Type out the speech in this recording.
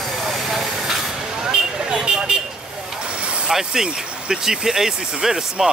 I think the GPS is very smart.